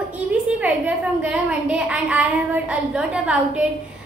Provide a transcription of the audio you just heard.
EBC Burger from Garam Ande, and I have heard a lot about it.